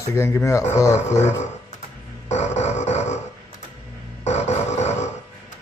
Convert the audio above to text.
Again, give me that far, please.